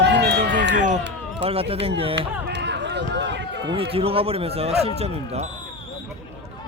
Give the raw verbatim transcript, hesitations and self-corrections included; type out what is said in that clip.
김현정 선수 발 갖다 댄 게 공이 뒤로 가버리면서 실점입니다.